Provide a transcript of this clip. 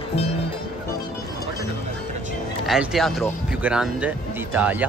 È il teatro più grande d'Italia.